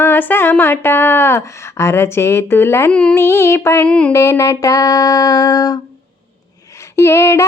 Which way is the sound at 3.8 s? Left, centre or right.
Left.